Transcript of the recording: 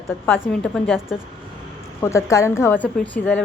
5 मिनटं पण जास्तच होतात, कारण गव्हाचं पीठ शिजायला.